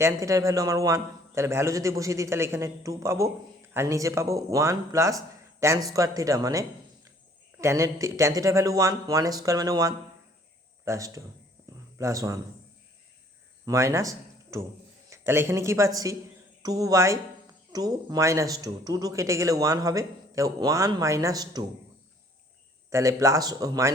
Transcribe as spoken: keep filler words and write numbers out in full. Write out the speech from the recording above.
Tan থিটার value আমার one তাহলে ভ্যালু যদি বসিয়ে দিই তাহলে এখানে টু পাবো আর নিচে পাবো one plus tan square theta মানে ট্যানের ট্যান থিটার value one one square মানে one plus two plus one minus two তাহলে এখানে কি পাচ্ছি two by two minus two two two কেটে গেলে ওয়ান হবে one minus two তাহলে প্লাস মাইনাস।